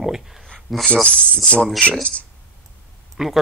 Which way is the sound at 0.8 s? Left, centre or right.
Left.